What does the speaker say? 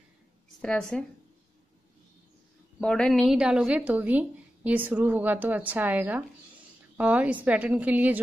इस तरह से। बॉर्डर नहीं डालोगे तो भी ये शुरू होगा तो अच्छा आएगा। और इस पैटर्न के लिए जो